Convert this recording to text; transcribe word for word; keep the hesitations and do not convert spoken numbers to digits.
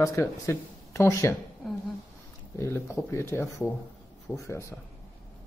Parce que c'est ton chien. Et le propriétaire, faut, faut faire ça.